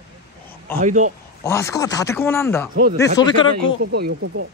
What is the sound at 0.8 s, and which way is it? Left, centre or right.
Speech, right.